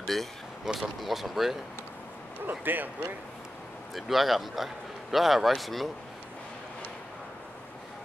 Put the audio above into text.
D. You want some bread? No damn bread. Do I have rice and milk?